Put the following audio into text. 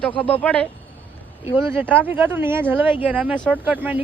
તો ખબર પડે. એ ઓલું જે ટ્રાફિક હતું ને, અહીંયા જ હલવાઈ ગયા ને અમે શોર્ટકટમાં.